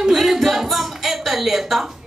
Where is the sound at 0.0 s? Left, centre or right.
Centre.